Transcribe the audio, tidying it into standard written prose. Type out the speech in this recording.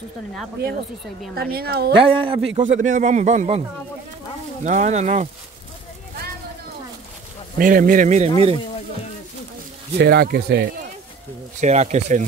Susto ni nada, porque yo sí soy bien marica. Ya, ya, ya, cosas de miedo, vamos, vamos, vamos. No, no, no. Mire, mire, mire, mire. ¿Será que se?